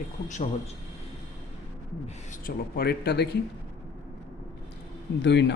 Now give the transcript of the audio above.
খুব সহজ। চলো পরেরটা দেখি। 2।